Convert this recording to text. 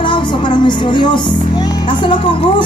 Aplauso para nuestro Dios. Dáselo con gusto.